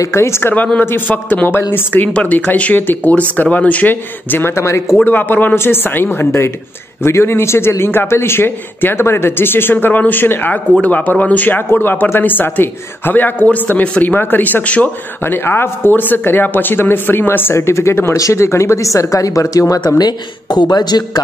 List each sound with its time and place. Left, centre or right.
0.0 s speech: left
5.0 s speech: left
20.0 s speech: left